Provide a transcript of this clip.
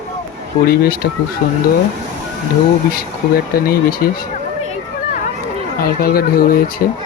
পরিবেশটা খুব সুন্দর, ঢেউ বেশি খুব একটা নেই, বিশেষ হালকা হালকা ঢেউ রয়েছে।